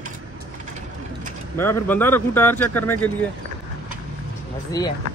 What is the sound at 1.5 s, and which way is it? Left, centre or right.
Speech, centre.